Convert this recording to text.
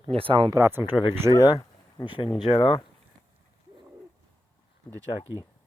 Nie samą pracą człowiek żyje. Dzisiaj niedziela. Dzieciaki.